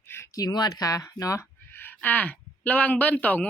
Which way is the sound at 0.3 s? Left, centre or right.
Left.